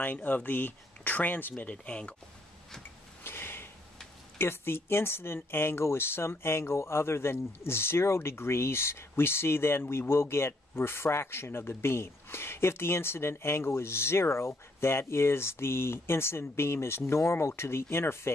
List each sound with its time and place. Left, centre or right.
0.0 s speech: left
1.9 s speech: left
3.3 s a sound: left
4.4 s speech: left